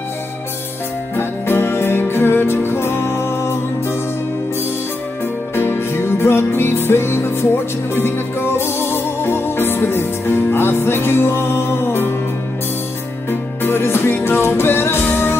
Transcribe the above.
And my curtain calls. You brought me fame and fortune, everything that goes with it. I thank you all, but it's been no better.